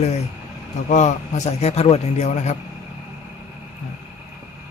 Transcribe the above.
เลย เราก็มาใส่แค่ password อย่างเดียวนะครับ